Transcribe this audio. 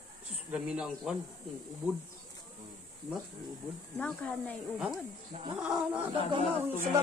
Sus, dami na ang kuan, ang ubod. Ma, ang ubod. Nakahanay ubod. Na.